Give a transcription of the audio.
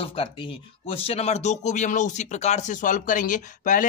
करते हैं। Question number 2 को भी हम लोग उसी प्रकार से सॉल्व करेंगे। पहले।